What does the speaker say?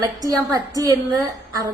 Connect ചെയ്യാൻ പറ്റി എന്ന്.